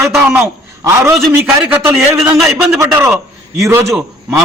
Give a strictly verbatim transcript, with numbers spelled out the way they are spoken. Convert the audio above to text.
అడుగుతా ఉన్నాం. ఆ రోజు మీ కార్యకర్తలు ఏ విధంగా ఇబ్బంది పడ్డారో ఈ రోజు మా.